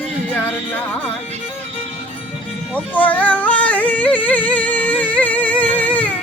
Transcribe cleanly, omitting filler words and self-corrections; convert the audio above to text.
আর নাই। ও এলাহি।